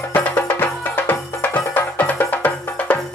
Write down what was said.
(no speech)